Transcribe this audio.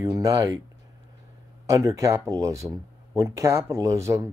Unite under capitalism when capitalism